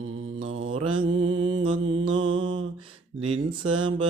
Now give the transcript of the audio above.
നിൻ.